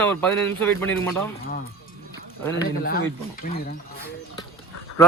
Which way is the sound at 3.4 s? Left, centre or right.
Left.